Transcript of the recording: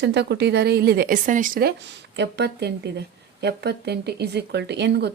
ಅಂತ ಕೊಟ್ಟಿದ್ದಾರೆ. ಇಲ್ಲಿದೆ. SN ಎಷ್ಟಿದೆ? 78 ಇದೆ. 78 is equal to N.